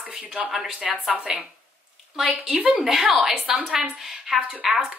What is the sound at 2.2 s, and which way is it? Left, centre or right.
Speech, centre.